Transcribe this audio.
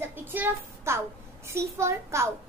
The picture of cow. C for cow.